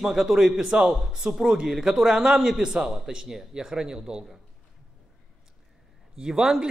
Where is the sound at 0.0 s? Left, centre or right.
Centre.